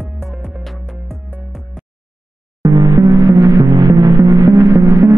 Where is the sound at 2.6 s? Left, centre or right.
Right.